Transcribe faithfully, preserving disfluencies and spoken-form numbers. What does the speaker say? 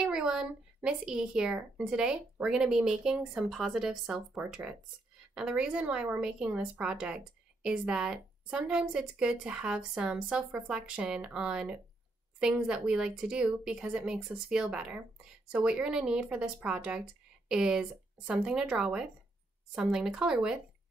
Hey everyone, Miss E here, and today we're gonna be making some positive self-portraits. Now the reason why we're making this project is that sometimes it's good to have some self-reflection on things that we like to do because it makes us feel better. So what you're gonna need for this project is something to draw with, something to color with,